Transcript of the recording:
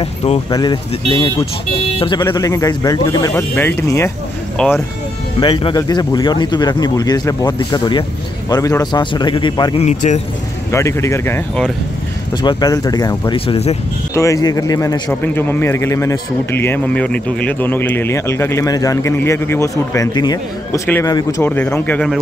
तो पहले लेंगे कुछ, सबसे पहले तो लेंगे गाइस बेल्ट, क्योंकि मेरे पास बेल्ट नहीं है और बेल्ट मैं गलती से भूल गया और नीतू भी रखनी भूल गई, इसलिए बहुत दिक्कत हो रही है। और अभी थोड़ा सांस चढ़ रहा है क्योंकि पार्किंग नीचे गाड़ी खड़ी करके आए हैं और उसके बाद पैदल चढ़ गए हैं ऊपर, इस वजह से। तो गाइस ये कर लिया मैंने शॉपिंग, जो मम्मी और के लिए मैंने सूट लिए हैं, मम्मी और नीतू के लिए दोनों के लिए ले लिए हैं। अलका के लिए मैंने जान के नहीं लिया क्योंकि वो सूट पहनती नहीं है, उसके लिए मैं अभी कुछ और देख रहा हूँ कि अगर मेरे